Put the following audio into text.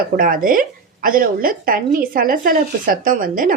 கூடாது. அதில் உள்ள தண்ணி சலசலப்பு சத்தம் வந்து.